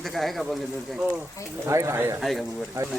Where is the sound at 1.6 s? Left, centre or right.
Right.